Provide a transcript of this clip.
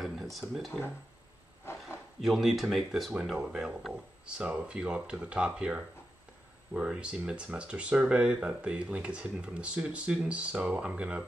Ahead and hit submit here. You'll need to make this window available. So if you go up to the top here where you see Midsemester survey, that the link is hidden from the students. So I'm going to